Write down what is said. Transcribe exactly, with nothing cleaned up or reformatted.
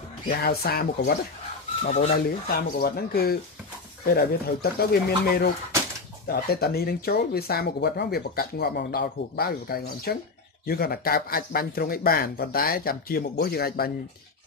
គេហៅសាមុខវត្តបងប្អូនដែរលឺសាមុខវត្តហ្នឹងគឺពេលដែលវាត្រូវទឹកទៅវាមានមេរោគតេតានីនឹងចូលវាសាមុខវត្តមកវាប្រកាច់ងាប់មកដល់ខួរក្បាលវាប្រកាច់ងាប់អញ្ចឹងយើងគ្រាន់តែកើបអាចបាញ់ជ្រុងអីបានប៉ុន្តែចាំជាមុខបួសយើងអាចបាញ់។